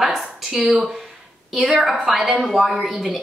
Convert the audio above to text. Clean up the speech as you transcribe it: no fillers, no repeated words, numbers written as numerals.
To either apply them while you're even